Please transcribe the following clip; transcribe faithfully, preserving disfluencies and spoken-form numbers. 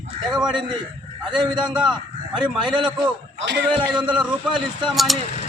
తెగబడింది. అదేవిధంగా మరి మహిళలకు రెండు వేల ఐదు వందల రూపాయలు ఇస్తామని.